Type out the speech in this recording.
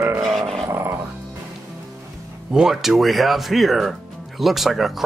What do we have here? It looks like a